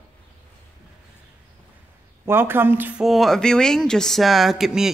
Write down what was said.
Welcome for a viewing. Just give me an